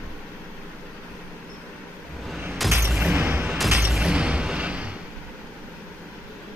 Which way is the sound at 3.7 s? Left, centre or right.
Centre.